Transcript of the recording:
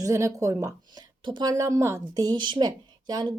Düzene koyma, toparlanma, değişme. Yani.